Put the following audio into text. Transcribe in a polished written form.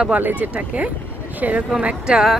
বলে যেটাকে, সেরকম একটা।